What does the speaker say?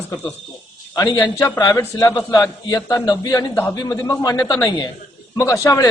करत असतो आणि यांच्या प्रायव्हेट सिलेबसला इयत्ता 9वी आणि 10वी मध्ये मग मान्यता नाही आहे. मग अशा वेळेस.